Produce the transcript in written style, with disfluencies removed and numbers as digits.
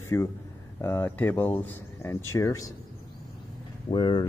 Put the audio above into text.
Few tables and chairs where